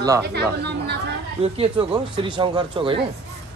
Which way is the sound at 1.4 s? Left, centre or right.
Centre.